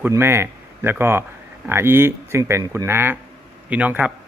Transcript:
คุณแม่แล้วก็อาอีซึ่งเป็นคุณน้าพี่น้องครับ